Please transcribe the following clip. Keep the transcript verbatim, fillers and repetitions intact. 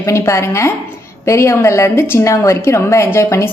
பண்ணி பாருங்கள். பெரியவங்கலேருந்து சின்னவங்க வரைக்கும் ரொம்ப என்ஜாய் பண்ணி.